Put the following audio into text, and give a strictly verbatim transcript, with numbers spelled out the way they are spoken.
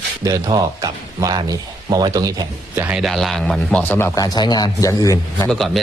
เดินท่อกลับมาด้านนี้มาไว้ตรงนี้แทนจะให้ด้านล่างมันเหมาะสำหรับการใช้งานอย่างอื่นนะเมื่อก่อนไม่